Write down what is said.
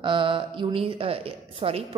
Sorry.